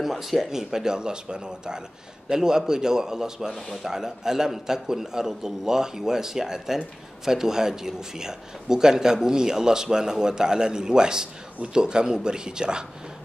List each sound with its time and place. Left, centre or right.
0.0 s a man's voice: centre